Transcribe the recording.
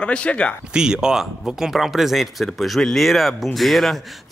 Vai chegar. Fi, ó, vou comprar um presente pra você depois. Joelheira, bundeira.